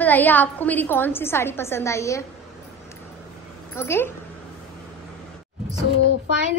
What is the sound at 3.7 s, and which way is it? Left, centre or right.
Speech, centre.